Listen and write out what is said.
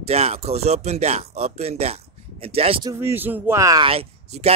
Down, goes up and down, up and down. And that's the reason why you got